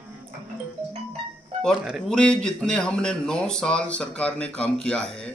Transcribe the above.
और पूरे जितने हमने 9 साल सरकार ने काम किया है।